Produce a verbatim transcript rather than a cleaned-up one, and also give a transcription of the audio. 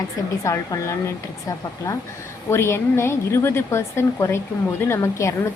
Maths எப்படி solve பண்ணலான்னு ட்ரிக்ஸாக பார்க்கலாம். ஒரு எண்ணை இருபது பர்சன்ட் குறைக்கும் போது நமக்கு இரநூத்தி.